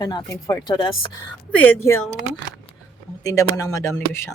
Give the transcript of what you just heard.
Natin for today's video. Tinda mo ng Madam Negosyo.